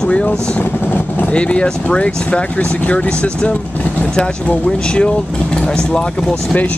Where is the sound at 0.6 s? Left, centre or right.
Left.